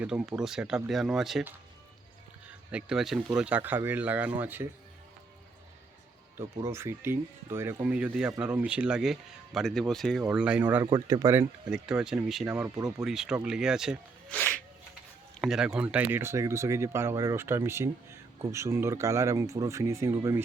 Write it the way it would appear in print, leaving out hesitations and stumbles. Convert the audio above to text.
একদম পুরো set up দেওয়ানো আছে। দেখতে পাচ্ছেন পুরো চাখা বেল্ট লাগানো আছে, তো পুরো ফিটিং। তো এরকমই যদি আপনারও মেশিন লাগে বাড়িতে বসে অনলাইন অর্ডার করতে পারেন। দেখতে পাচ্ছেন মেশিন আমার পুরোপুরি স্টক লেগে আছে, যেটা ঘন্টায় 150 থেকে 200 কেজি পার আওয়ারের রোস্টার মেশিন। খুব সুন্দর কালার এবং পুরো ফিনিশিং রূপে।